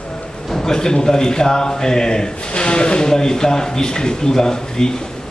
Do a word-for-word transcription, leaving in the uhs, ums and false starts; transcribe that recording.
Queste modalità, eh, queste modalità di scrittura di